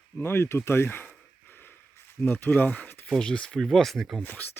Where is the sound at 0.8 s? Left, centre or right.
Left.